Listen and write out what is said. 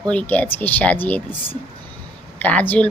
পরীকে আজকে সাজিয়ে দিছি, কাজল।